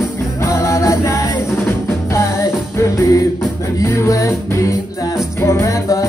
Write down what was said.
All of the night. I believe that you and me last forever.